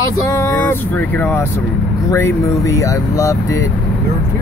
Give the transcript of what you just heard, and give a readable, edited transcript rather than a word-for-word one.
Awesome! It was freaking awesome. Great movie. I loved it.